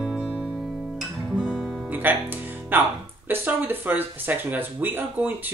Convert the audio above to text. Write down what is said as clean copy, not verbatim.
Okay, now let's start with the first section, guys. We are going to